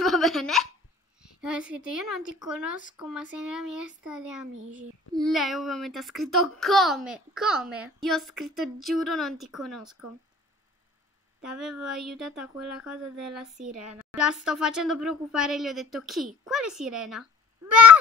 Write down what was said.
Va bene. E ho scritto: io non ti conosco, ma sei nella mia lista di amici. Lei ovviamente ha scritto come? Come? Io ho scritto: giuro non ti conosco. Ti avevo aiutata con la cosa della sirena. La sto facendo preoccupare, gli ho detto: chi? Quale sirena? Beh,